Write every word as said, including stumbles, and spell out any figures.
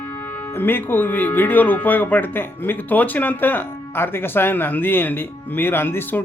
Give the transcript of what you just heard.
మీకు ఈ వీడియోలు ఉపయోగపడితే మీకు తోచినంత ఆర్థిక సాయాన్ని అందియండి. మీరు అందిస్తూ.